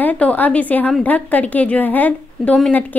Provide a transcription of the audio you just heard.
तो अब इसे हम ढक करके जो है 2 मिनट के